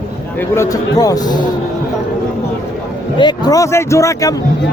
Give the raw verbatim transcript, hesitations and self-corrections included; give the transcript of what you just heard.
এগুলো হচ্ছে ক্রস। এ ক্রস এই জোড়া কেমন?